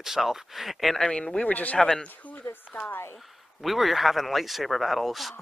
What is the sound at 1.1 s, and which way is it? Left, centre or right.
Speech, left.